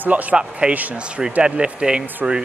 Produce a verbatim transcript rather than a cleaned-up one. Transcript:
Lots of applications through deadlifting, through